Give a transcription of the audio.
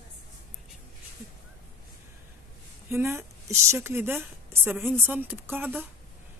هنا الشكل ده 70 سنتي بقاعدة.